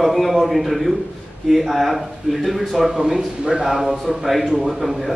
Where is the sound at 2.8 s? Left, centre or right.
Centre.